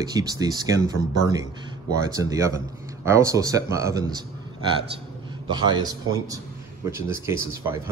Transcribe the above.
It keeps the skin from burning while it's in the oven. I also set my ovens at the highest point, which in this case is 500.